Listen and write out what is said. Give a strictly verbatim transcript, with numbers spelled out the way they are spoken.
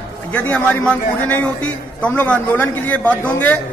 यदि हमारी मांग पूरी नहीं होती तो हम लोग आंदोलन के लिए बाध्य होंगे।